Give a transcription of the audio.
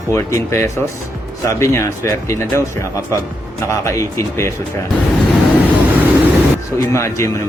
14 pesos. Sabi niya, swerte na daw siya kapag nakaka 18 pesos siya. So imagine mo naman.